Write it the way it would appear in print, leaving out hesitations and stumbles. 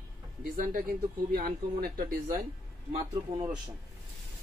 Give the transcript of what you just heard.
ডিজাইনটা কিন্তু খুবই আনকমন একটা ডিজাইন, মাত্র 1500।